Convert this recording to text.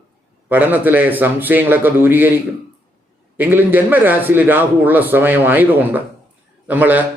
പഠനത്തിലെ സംശയങ്ങളൊക്കെ ദൂരീകരിക്കും. എങ്കിലും ജന്മരാശിയിൽ രാഹു ഉള്ള സമയമായതുകൊണ്ട് നമ്മൾ